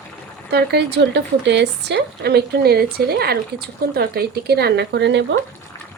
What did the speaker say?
তরকারির ঝোলটা ফুটে এসছে, আমি একটু নেড়ে ছেড়ে আরও কিছুক্ষণ তরকারিটিকে রান্না করে নেব।